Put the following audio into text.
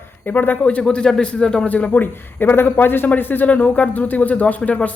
এরপর দেখো ওই যে গতিজাড্য স্থিতিজাড্য আমরা যেগুলো পড়ি। এবার দেখো 35 নম্বর, স্থির জলে নৌকার দ্রুতি বলছে 10 মিটার পার।